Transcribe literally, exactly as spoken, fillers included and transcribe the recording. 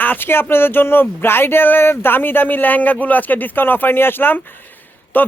আজকে আপনাদের জন্য ব্রাইডালের দামি দামি লেহেঙ্গাগুলো আজকে ডিসকাউন্ট অফার নিয়ে আসলাম। তো।